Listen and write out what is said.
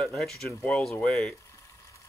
That nitrogen boils away.